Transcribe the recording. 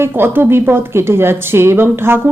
কত বিপদ কেটে যাচ্ছে এবং ঠাকুর।